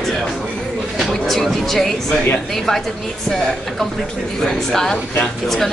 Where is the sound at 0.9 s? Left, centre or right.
Centre.